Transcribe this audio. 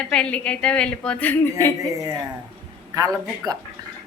పెళ్ళికైతే వెళ్ళిపోతుంది. అది కలబుగ్గ.